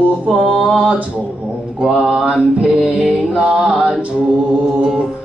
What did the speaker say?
佛重观平安处。